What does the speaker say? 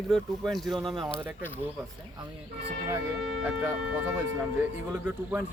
Agro 2.0 নামে আমাদের একটা গ্রুপ আছে। আমি কিছুদিন আগে একটা কথা বলছিলাম যে ইগল এগ্রো 2.